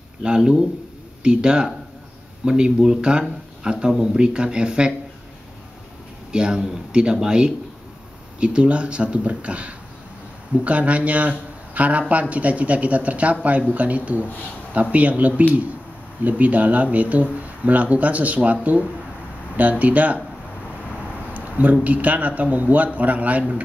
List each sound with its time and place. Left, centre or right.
0.2 s a man's voice: centre
6.3 s a man's voice: centre
21.3 s a sound: right
21.8 s a man's voice: right